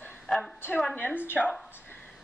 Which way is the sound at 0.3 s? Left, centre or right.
Centre.